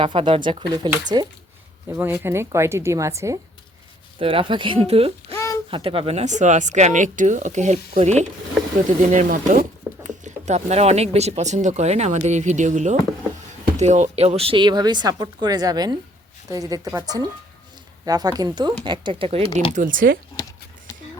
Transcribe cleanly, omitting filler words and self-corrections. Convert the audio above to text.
রাফা দরজা খুলে ফেলেছে এবং এখানে কয়টি ডিম আছে, তো রাফা কিন্তু হাতে পাবে না। সো আজকে আমি একটু ওকে হেল্প করি প্রতিদিনের মতো। তো আপনারা অনেক বেশি পছন্দ করেন আমাদের এই ভিডিওগুলো, তো অবশ্যই এভাবেই সাপোর্ট করে যাবেন। তো এই যে দেখতে পাচ্ছেন রাফা কিন্তু একটা একটা করে ডিম তুলছে।